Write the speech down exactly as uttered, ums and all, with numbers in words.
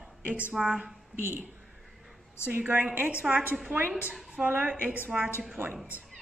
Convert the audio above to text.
X Y B. So you're going X Y to point, follow X Y to point.